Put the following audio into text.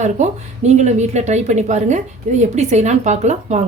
இருக்கும். நீங்களும் வீட்டில் ட்ரை பண்ணி பாருங்கள். இதை எப்படி செய்யலான்னு பார்க்கலாம் வாங்க.